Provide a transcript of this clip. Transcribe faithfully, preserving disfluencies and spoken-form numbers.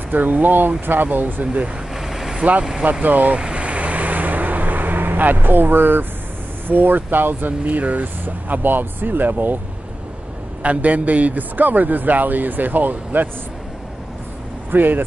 After long travels in the flat plateau at over four thousand meters above sea level, and then they discover this valley and say, oh, let's create a